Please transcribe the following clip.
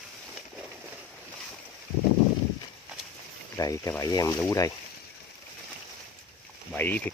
Đây cái bẫy em lú đây. Bẫy thì.